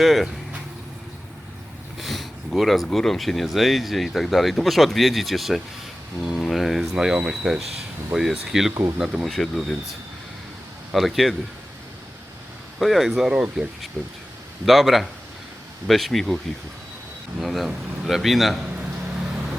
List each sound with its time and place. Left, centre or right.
0.0 s speech: centre
2.0 s speech: centre
8.7 s speech: right
9.0 s speech: centre
9.3 s speech: centre
10.9 s speech: centre
12.8 s speech: centre
17.4 s speech: centre